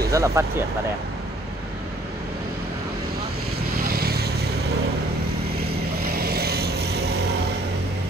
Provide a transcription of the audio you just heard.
Rất là phát triển và đẹp.